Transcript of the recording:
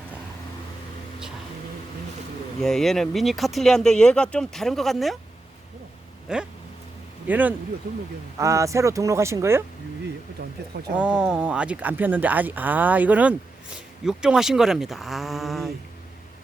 자, 예, 얘는 미니 카틀리아인데 얘가 좀 다른 것 같네요? 예? 얘는 우리가 등록이 아, 새로 등록하신 거예요? 유리 어제 안 폈, 아직 안 폈는데 아직, 아, 이거는 육종하신 거랍니다. 아.